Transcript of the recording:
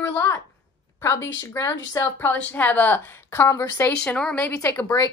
A lot. Probably should ground yourself, probably should have a conversation or maybe take a break.